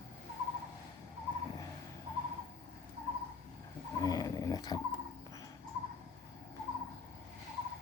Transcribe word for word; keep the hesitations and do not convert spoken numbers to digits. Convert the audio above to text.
นี่นะครับ